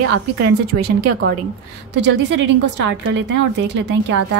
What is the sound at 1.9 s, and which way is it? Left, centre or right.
A woman's voice, right.